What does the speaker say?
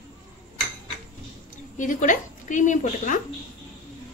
இது கூட க்ரீமியும் போட்டுக்கலாம்.